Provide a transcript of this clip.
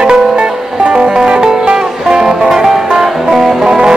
(no speech)